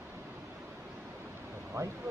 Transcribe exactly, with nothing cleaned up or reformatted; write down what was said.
The micro.